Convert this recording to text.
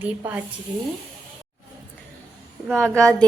ದೀಪ ಹಚ್ಚಿದ್ದೀನಿ ಇವಾಗ.